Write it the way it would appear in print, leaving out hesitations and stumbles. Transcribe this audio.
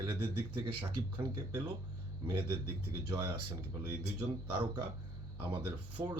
ছেলেদের দিক থেকে শাকিব খানকে পেল, মেয়েদের দিক থেকে জয়া আহসানকে পেল। এই দুইজন তারকা আমাদের ফোর।